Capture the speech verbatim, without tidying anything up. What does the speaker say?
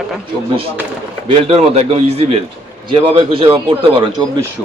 চব্বিশশো। বেল্টের মধ্যে একদম ইজি বেল্ট, যেভাবে খুশি এভাবে পড়তে পারবেন, চব্বিশশো।